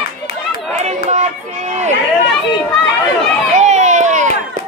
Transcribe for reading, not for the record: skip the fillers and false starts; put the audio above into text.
Where is Marcy? Hey!